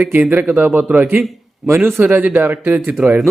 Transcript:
കേന്ദ്ര കഥാപാത്രമാക്കി മനു സ്വരാജ് ഡയറക്ട് ചെയ്ത ചിത്രമായിരുന്നു.